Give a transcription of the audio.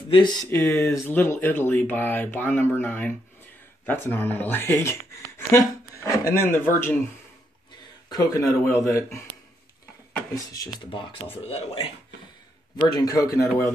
This is Little Italy by Bond Number 9. That's an arm and a leg. And then the virgin coconut oil that, this is just a box, I'll throw that away. Virgin coconut oil.